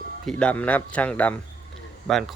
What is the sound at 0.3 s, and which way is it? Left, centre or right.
Speech, centre.